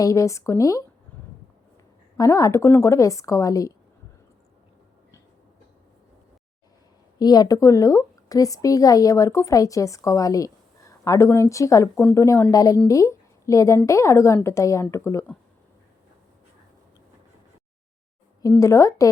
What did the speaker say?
నెయ్యి వేసుకుని మనం అటుకులను కూడా వేసుకోవాలి. ఈ అటుకులు క్రిస్పీగా అయ్యే వరకు ఫ్రై చేసుకోవాలి. అడుగు నుంచి కలుపుకుంటూనే ఉండాలండి, లేదంటే అడుగు అంటుతాయి అటుకులు. ఇందులో.